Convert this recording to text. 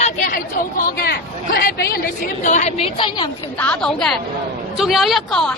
嘅係做過嘅，佢係俾人哋選唔到，係俾曾蔭權打倒嘅。仲有一個。